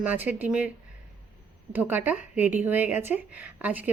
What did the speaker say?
মাছের ডিমের ধোকাটা রেডি হয়ে গেছে। আজকে।